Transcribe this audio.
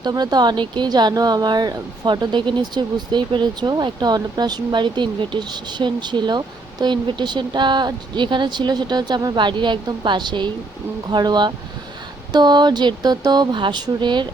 তোমরা তো অনেকেই জানো, আমার ফটো দেখে নিশ্চয়ই বুঝতেই পেরেছো, একটা অন্নপ্রাশন বাড়িতে ইনভিটেশন ছিল। তো ইনভিটেশনটা যেখানে ছিল সেটা হচ্ছে আমার বাড়ির একদম পাশেই, ঘরোয়া। তো যেত তো ভাসুরের।